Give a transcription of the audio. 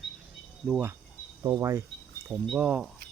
ดูอะโตไวผมก็